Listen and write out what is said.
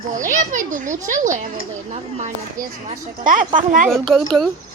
Я пойду лучше левелы. Нормально, без вашего. Да, погнали. Гол, гол, гол.